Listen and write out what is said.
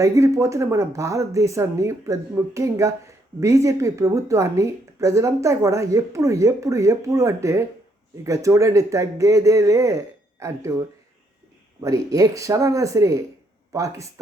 రగిలిపోతున్న మన భారతదేశాన్ని, ముఖ్యంగా బీజేపీ ప్రభుత్వాన్ని ప్రజలంతా కూడా ఎప్పుడు ఎప్పుడు ఎప్పుడు అంటే ఇక చూడండి తగ్గేదేలే అంటూ మరి ఏ క్షణానా సరే పాకిస్తాన్.